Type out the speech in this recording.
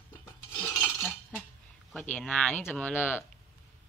来来，快点啦！你怎么了？